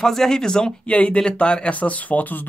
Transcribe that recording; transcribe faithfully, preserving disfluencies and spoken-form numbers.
Fazer a revisão e aí deletar essas fotos do